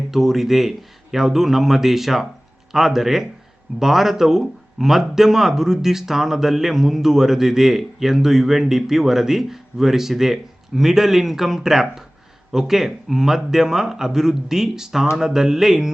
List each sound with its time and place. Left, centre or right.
0.1 s a man's voice: centre